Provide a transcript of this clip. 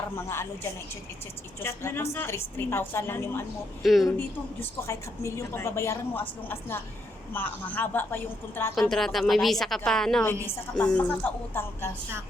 Mga ano dyan, na ichos, ichos, ichos, Chat na lang tapos ka. 3,000 lang yung ano mo. Pero dito, Diyos ko, kahit half million pagbabayaran mo, as long as na mahaba pa yung kontrata mo, Kontrata, may visa ka pa, no? May visa ka pa, makakautang ka.